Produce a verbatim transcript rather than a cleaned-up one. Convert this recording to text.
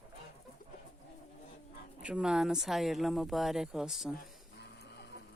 Cumanız hayırlı mübarek olsun.